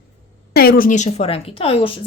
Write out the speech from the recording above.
Najróżniejsze foremki. To już